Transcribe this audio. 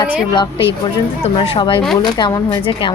আজকের ব্লগটা এই পর্যন্ত। তোমরা সবাই বলো কেমন হয়েছে, কেমন।